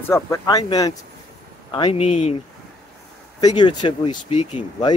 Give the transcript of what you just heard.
Up. But I mean, figuratively speaking, life.